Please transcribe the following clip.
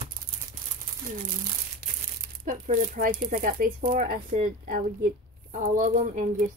But for the prices I got these for, I said I would get all of them and just